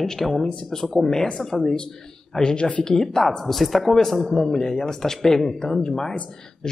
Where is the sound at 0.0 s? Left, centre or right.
Centre.